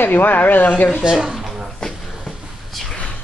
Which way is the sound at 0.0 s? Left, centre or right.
Left.